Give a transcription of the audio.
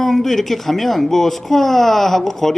이렇게 가면 뭐 스코어하고 거리.